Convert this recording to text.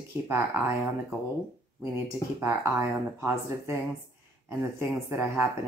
Keep our eye on the goal. We need to keep our eye on the positive things and the things that are happening.